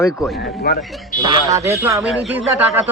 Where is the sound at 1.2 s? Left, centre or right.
Centre.